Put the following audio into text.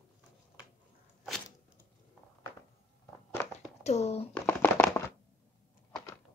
तो।